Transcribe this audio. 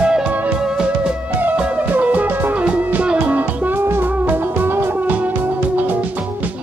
(no speech)